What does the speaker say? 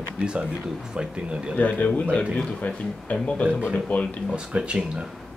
These are due to fighting. The Yeah, the wounds are due to fighting. I'm more concerned about the balding. Or scratching.